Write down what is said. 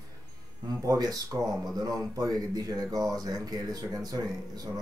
Un Povia scomodo, no? Un Povia che dice le cose, anche le sue canzoni sono